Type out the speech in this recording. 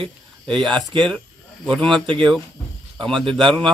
এই আজকের ঘটনা থেকেও আমাদের ধারণা।